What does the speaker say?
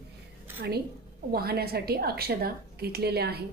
आणि वाहण्यासाठी अक्षदा घेतलेल्या आहे.